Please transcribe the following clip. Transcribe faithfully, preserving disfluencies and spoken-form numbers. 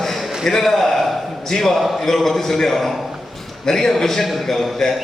என்னன்னா ஜீவா இவரை பற்றி சொல்லி ஆகணும். நிறைய விஷயம் இருக்கு அவர்கிட்ட.